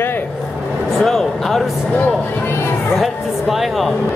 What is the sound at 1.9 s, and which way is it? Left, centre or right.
Speech, left.